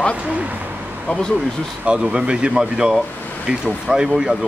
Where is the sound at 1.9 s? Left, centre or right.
Centre.